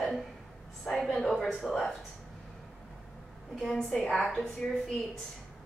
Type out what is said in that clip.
Side bend over to the left. Again, stay active through your feet.